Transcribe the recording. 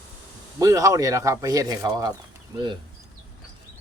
มือเฮาเนี่ยนะครับ ไปเฮ็ดให้เขาครับ มือ